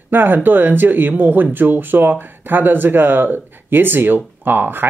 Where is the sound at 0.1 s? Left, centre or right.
Right.